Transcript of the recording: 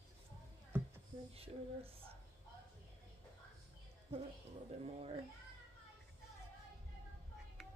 Make sure that's a little bit more.